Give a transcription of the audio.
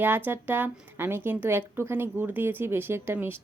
এই আচারটা আমি কিন্তু একটুখানি গুড় দিয়েছি, বেশি একটা মিষ্টি।